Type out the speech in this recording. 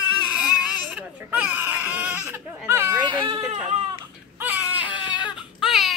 Watch your head. Here you go. And then right into the tub.